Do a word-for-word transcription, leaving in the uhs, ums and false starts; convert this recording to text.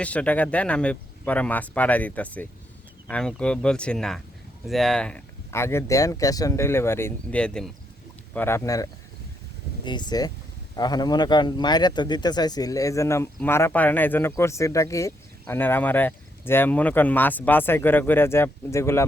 পঁচিশশো টাকা দেন, আমি পরে মাছ পাড়াই দিতেছি। আমি বলছি না, যে আগে দেন, cash on delivery দিয়ে দিম। পরে আপনার দিছে। ওখানে মনে করেন মাইরা তো দিতে চাইছিল, এই জন্য মারা পারে না, এই জন্য করছে এটা কি আপনার আমার যে মনে করেন মাছ বাছাই করে করে যে যেগুলা।